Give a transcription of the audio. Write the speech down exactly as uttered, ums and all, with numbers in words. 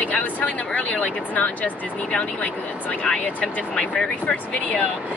Like I was telling them earlier, like it's not just Disney bounding, like it's like I attempted for my very first video.